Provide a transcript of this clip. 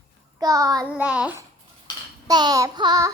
ก่อนแหละ แต่พอ